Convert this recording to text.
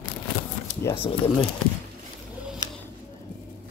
Ia să vedem noi.